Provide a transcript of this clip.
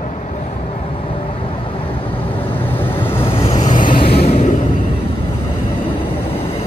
(no speech)